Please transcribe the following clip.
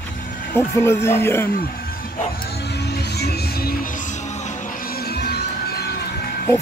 Hopefully the